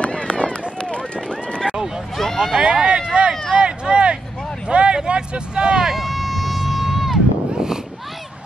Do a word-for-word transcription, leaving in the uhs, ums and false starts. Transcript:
Oh, on the line. Hey, hey, Dre, Dre, Dre! Dre, watch the side!